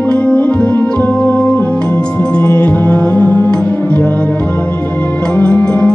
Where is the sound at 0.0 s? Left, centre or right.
Centre.